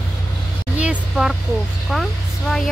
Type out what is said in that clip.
Есть парковка своя.